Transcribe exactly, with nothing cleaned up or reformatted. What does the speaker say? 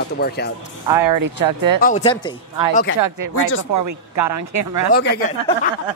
The workout. I already chugged it. Oh, it's empty. okay. I chugged it right we just... before we got on camera. Okay, good.